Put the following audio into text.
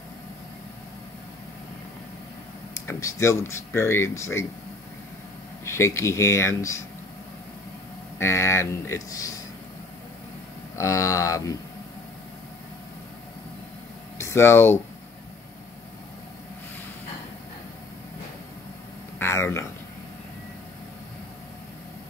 I'm still experiencing shaky hands, and it's so I don't know.